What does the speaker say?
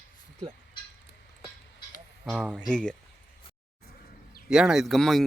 ಹಾಂ, ಹೀಗೆ. ಏನಣ್ಣ ಇದು ಗಮ್ಮ ಹಿಂಗೆ?